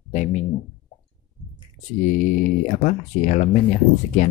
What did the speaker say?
timing si elemen ya, sekian.